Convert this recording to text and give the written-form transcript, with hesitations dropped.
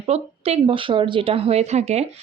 প্রত্যেক বছর যেটা হয়ে থাকে।